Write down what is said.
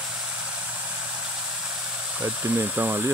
Pé de pimentão ali,